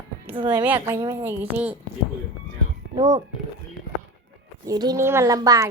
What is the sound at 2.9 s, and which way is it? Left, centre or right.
Speech, right.